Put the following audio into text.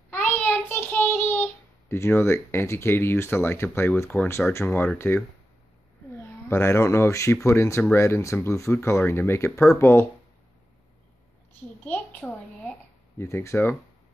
Hi, Auntie Katie. Did you know that Auntie Katie used to like to play with cornstarch and water too? Yeah. But I don't know if she put in some red and some blue food coloring to make it purple. She did turn it. You think so?